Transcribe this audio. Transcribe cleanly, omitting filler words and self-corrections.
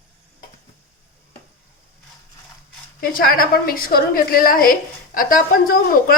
हे छान आपण मिक्स करून घेतलेलं आहे. आता आपण जो मोकळा